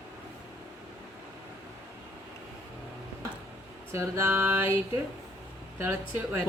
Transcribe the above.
ചെറുതായിട്ട് തിളച്ച്.